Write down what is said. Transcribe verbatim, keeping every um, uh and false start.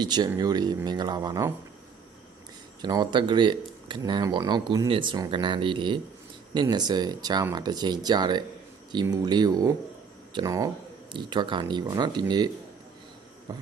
ချစ်မျိုးတွေမင်္ဂလာပါနော်။ကျွန်တော်သက္ကရာဇ်ဂဏန်းပေါ့နော်ခုနှစ်စွန်ဂဏန်းလေးတွေနှစ်နှစ်ဆယ်ကြားမှာတစ်ချိန်ကျတဲ့ဒီမူလေးကိုကျွန်တော်ဒီထွက်ခါနီးပေါ့နော်ဒီနေ့။